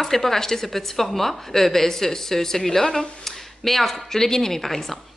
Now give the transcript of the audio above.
Penserais pas racheter ce petit format, celui-là, là. Mais en tout cas, je l'ai bien aimé par exemple.